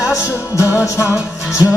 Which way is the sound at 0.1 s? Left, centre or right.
Left.